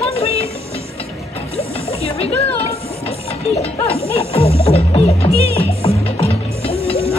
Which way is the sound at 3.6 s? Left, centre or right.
Left.